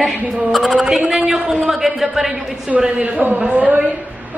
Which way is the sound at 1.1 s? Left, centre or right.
Centre.